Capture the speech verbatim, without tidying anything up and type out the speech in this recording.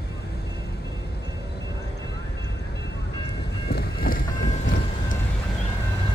(no speech)